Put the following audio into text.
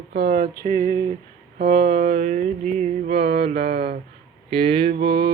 কাছে হয়নি বলা কেবল।